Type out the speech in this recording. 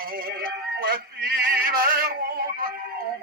Voici les roses.